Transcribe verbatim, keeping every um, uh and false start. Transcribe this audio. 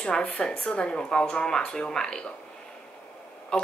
喜欢粉色的那种包装嘛，所以我买了一个。